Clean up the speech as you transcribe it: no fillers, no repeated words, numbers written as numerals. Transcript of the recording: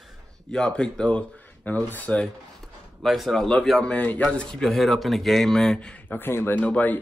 Y'all pick those. You know what to say. Like I said, I love y'all, man. Y'all just keep your head up in the game, man. Y'all can't let nobody